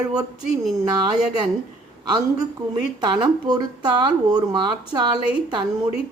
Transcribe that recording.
ஒற்றி நின் நாயகன் அங்கு குமிழ் தனம் பொறுத்தால் ஓர் மாற்றாலை தன்முடி.